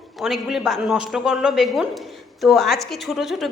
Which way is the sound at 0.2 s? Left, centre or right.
Centre.